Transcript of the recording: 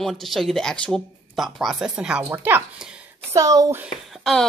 Wanted to show you the actual thought process and how it worked out. So,